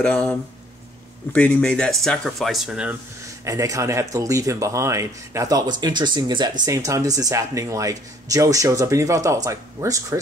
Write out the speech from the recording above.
But Benny made that sacrifice for them, and they kind of have to leave him behind. And I thought what's interesting is at the same time this is happening, like, Joe shows up, and even I thought, was like, where's Chris?